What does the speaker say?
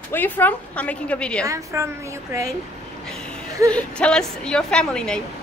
Where are you from? I'm making a video. I'm from Ukraine. Tell us your family name.